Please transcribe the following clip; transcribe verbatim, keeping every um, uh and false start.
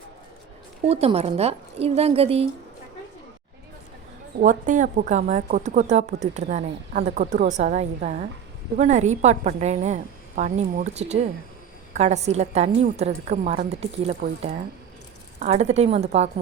பூத்த மறந்தா இதுதான் கதி. ஒத்தையாக பூக்காமல் கொத்து கொத்தாக பூத்துட்டு இருந்தானே, அந்த கொத்து ரோசா தான் இவன். இவனை ரீபாட் பண்ணுறேன்னு பண்ணி முடிச்சுட்டு கடைசியில் தண்ணி ஊற்றுறதுக்கு மறந்துட்டு கீழே போயிட்டேன். அடுத்த டைம் வந்து பார்க்கும்.